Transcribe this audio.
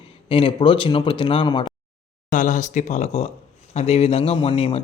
నేను ఎప్పుడో చిన్నప్పుడు తిన్నాను అనమాట కాళహస్తి పాలకోవా. అదేవిధంగా మొన్న ఈ మధ్య.